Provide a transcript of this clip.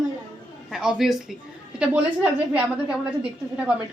হ্যাঁ, অবভিয়াসলি যেটা বলেছিলাম যে আমাদের কেমন লাগছে দেখতে সেটা কমেন্ট।